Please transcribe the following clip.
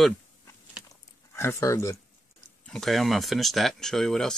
Good. That's very good. Okay, I'm going to finish that and show you what else.